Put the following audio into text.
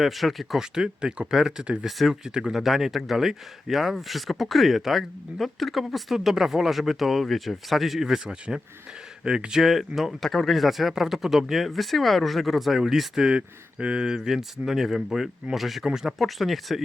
Wszelkie koszty tej koperty, tej wysyłki, tego nadania i tak dalej, ja wszystko pokryję, tak? No tylko po prostu dobra wola, żeby to, wiecie, wsadzić i wysłać, nie? Gdzie no, taka organizacja prawdopodobnie wysyła różnego rodzaju listy, więc no nie wiem, bo może się komuś na pocztę nie chce.